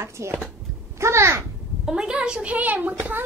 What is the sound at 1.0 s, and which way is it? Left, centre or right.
Babbling, right.